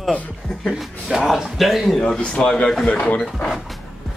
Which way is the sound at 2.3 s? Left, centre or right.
Centre.